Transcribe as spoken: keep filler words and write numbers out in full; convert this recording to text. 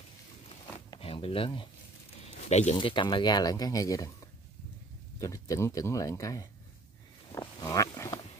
Hàng bị lớn để dựng cái camera lại cái nghe gia đình, cho nó chỉnh chỉnh lại cái. Đó.